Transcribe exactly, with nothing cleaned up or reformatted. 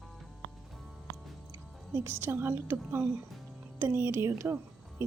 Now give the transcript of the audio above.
Next ಹಾಲು ತುಪ್ಪ ಅಂತಲೇ ಎರಿಯೋದು.